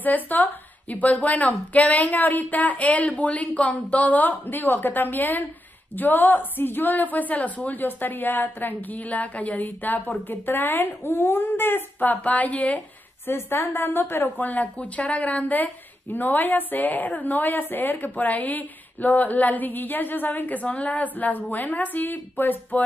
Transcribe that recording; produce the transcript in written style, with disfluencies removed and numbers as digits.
Esto. Y pues bueno, que venga ahorita el bullying con todo. Digo que también yo, si yo le fuese al azul, yo estaría tranquila, calladita, porque traen un despapalle, se están dando pero con la cuchara grande y no vaya a ser, no vaya a ser que por ahí las liguillas ya saben que son las buenas y pues por